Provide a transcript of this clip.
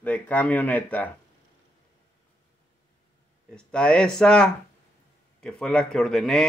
De camioneta. Está esa, que fue la que ordené.